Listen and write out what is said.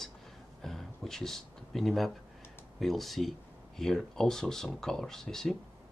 which is the minimap, we'll see here also some colors, you see.